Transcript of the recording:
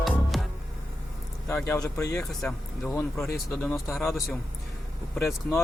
Так, я вже проїхався, двигун прогрівся до 90 градусів, вприск.